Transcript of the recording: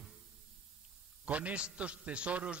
Con estos tesoros